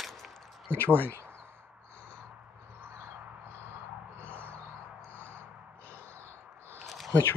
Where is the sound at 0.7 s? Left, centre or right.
Left.